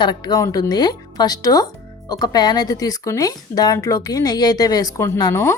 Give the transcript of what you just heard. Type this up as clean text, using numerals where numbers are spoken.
కరెక్ట్గా ఉంటుంది. ఫస్ట్ ఒక ప్యాన్ అయితే తీసుకుని దాంట్లోకి నెయ్యి అయితే వేసుకుంటున్నాను.